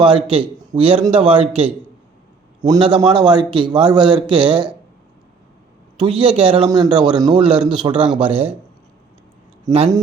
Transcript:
வாழ்க்கை, உயர்ந்த வாழ்க்கை, உன்னதமான வாழ்க்கை வாழ்வதற்கு துய்ய கேரளம் என்ற ஒரு நூலில் இருந்து சொல்கிறாங்க பாரு.